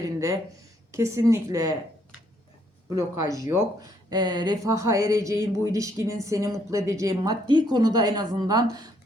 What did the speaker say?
Kesinlikle blokaj yok. Refaha ereceğin, bu ilişkinin seni mutlu edeceği, maddi konuda en azından.